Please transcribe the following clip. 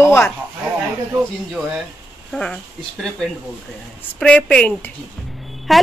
Machine जो है, हाँ, स्प्रे पेंट बोलते हैं। Spray paint.